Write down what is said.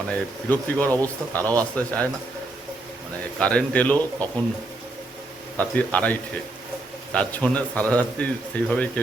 মানে বিরক্তিকর অবস্থা, তারাও আসতে চায় না। মানে কারেন্ট এলো তখন রাত্রি 2:30, তার জন্য সারা রাত্রি সেইভাবে।